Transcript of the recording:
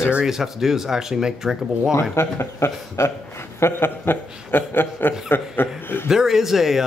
Areas have to do is actually make drinkable wine. There is a